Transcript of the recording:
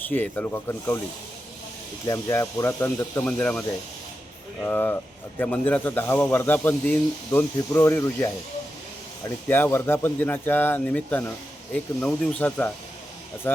आहे, तालुका कणकवली इथल्या आमच्या पुरातन दत्त मंदिरामध्ये त्या मंदिराचा 10वा वर्धापन दिन 2 फेब्रुवारी रोजी आहे आणि त्या वर्धापन दिनाच्या निमित्तानं एक 9 दिवसाचा असा.